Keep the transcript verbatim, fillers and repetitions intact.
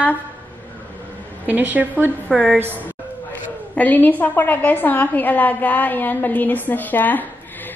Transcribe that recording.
Finish your food first. Nalinisan ko na, guys, ang aking alaga. Ayan, malinis na siya.